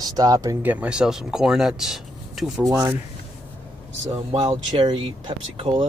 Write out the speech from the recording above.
Stop and get myself some cornuts, 2 for 1. Some wild cherry Pepsi Cola.